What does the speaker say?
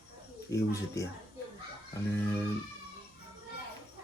એવું છે ત્યાં. અને.